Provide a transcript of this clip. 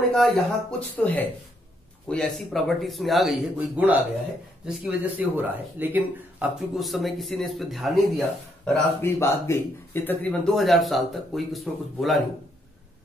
कहा यहां कुछ तो है, कोई ऐसी प्रॉपर्टी इसमें आ गई है, कोई गुण आ गया है जिसकी वजह से हो रहा है। लेकिन अब चूंकि उस समय किसी ने इस पर ध्यान नहीं दिया, रात भी बात गई, ये तकरीबन 2000 साल तक कोई इसमें कुछ बोला नहीं।